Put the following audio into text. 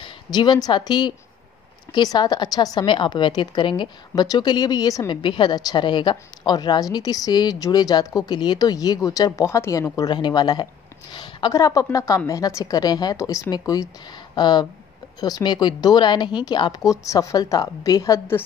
जीवन साथी के साथ अच्छा समय आप व्यतीत करेंगे। बच्चों के लिए भी ये समय बेहद अच्छा रहेगा और राजनीति से जुड़े जातकों के लिए तो ये गोचर बहुत ही अनुकूल रहने वाला है। अगर आप अपना काम मेहनत से कर रहे हैं तो उसमें कोई दो राय नहीं कि आपको सफलता बेहद।